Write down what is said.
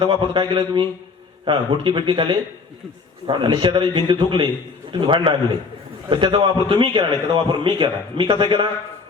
वापर काय केला तुम्ही? हा, गुटकी बिटकी खाले आणि शेजारी भिंती थुकले, तुम्ही भांडण आणले. पण त्याचा वापर तुम्ही केला नाही, त्याचा वापर मी केला. मी कसा केला?